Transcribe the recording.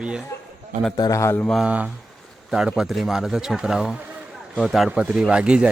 અને અત્યારે હાલમાં તાડપત્રી મારે છે છોકરાઓ, તો તાડપત્રી વાગી જાય.